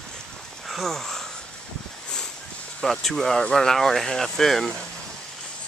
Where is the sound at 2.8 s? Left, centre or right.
Centre.